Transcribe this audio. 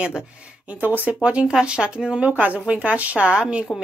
Então, você pode encaixar, que nem no meu caso, eu vou encaixar a minha encomenda.